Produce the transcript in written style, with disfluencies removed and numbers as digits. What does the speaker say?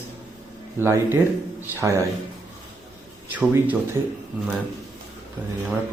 লাইটের ছায়ায়। ছবি আমরা।